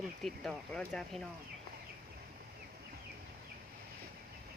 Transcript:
ติดดอกแล้วจ้าพี่น้อง